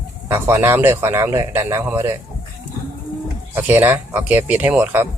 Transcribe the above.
ขอน้ำด้วยขอน้ำด้วย ดันน้ำเข้ามาด้วย โอเคนะ โอเค ปิดให้หมดครับ